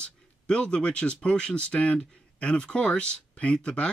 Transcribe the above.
Build the witch's potion stand, and of course, paint the back.